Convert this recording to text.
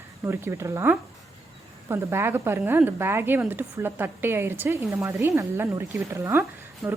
நொறுக்கி விட்டுறலாம். இப்போ அந்த பேக்கை பாருங்கள், அந்த பேக்கே வந்துட்டு ஃபுல்லாக தட்டே ஆயிடுச்சு. இந்த மாதிரி நல்லா நொறுக்கி விட்டுறலாம்.